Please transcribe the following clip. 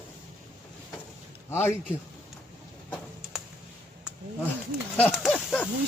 아, 이렇게.